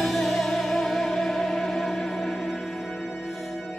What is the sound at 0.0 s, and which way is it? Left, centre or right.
Music, centre.